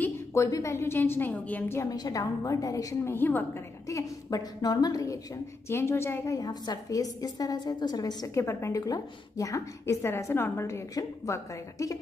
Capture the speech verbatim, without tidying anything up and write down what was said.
कोई भी value change नहीं होगी, एम जी हमेशा डाउनवर्ड डायरेक्शन में ही वर्क करेगा, ठीक है। But normal reaction change हो जाएगा, यहाँ सरफेस इस तरह से तो सरफेस के परपेंडिकुलर यहाँ इस तरह से normal reaction work करेगा, ठीक है।